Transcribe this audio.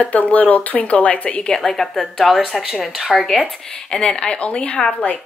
Put the little twinkle lights that you get like at the dollar section in Target. And then I only have like